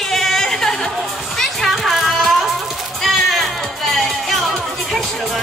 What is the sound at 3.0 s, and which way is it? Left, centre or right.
Music, centre.